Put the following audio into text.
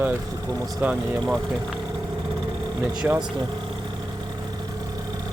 В такому стані Ямахи не часто.